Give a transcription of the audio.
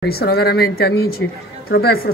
Sono veramente amici. Tropea e.